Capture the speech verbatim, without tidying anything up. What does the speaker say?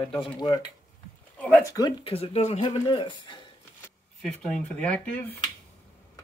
It doesn't work. Oh, that's good, because it doesn't have an earth. fifteen for the active.